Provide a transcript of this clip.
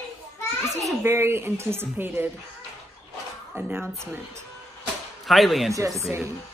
This is a very anticipated announcement. Highly anticipated.